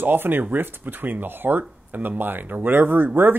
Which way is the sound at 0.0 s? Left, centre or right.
Right.